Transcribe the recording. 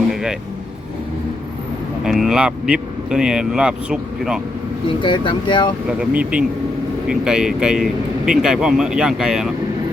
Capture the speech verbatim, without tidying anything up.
ใกล้ๆอันลาบดิบตัวนี้ลาบสุกพี่น้อง ปิ้งไก่ตำแก้ว แล้วก็มีปิ้งปิ้งไก่ไก่ปิ้งไก่พร้อมย่างไก่อะเนาะ.